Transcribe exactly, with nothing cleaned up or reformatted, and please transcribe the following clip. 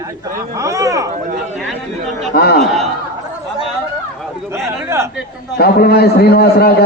ఆ. కాపులవాయి శ్రీనివాసరావు గారు.